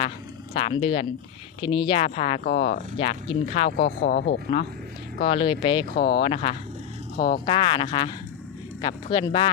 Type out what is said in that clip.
3 เดือน ทีนี้ย่าพาก็อยากกินข้าวกข6เนาะก็เลยไปขอนะคะ ขอก้านะคะ กับเพื่อนบ้าน